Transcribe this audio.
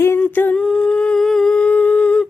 ప్రార్థింతున్.